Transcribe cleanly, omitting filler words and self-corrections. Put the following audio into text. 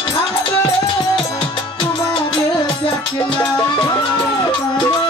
তোমারে দেখলাম।